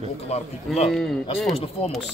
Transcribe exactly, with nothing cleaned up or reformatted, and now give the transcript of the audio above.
Woke a lot of people up. That's first and foremost.